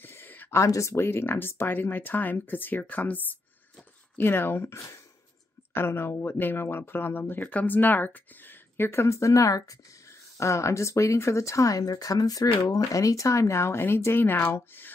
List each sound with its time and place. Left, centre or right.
0.0 s a sound: left
0.5 s speech: left
10.3 s speech: left